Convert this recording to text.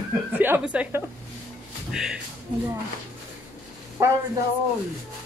Si Abu Sayyaf. Ano? Fire in the hole.